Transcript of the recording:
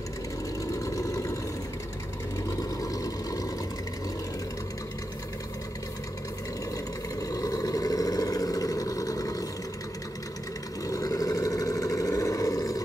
(no speech)